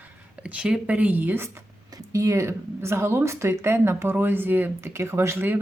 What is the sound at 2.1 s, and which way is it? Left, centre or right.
Speech, right.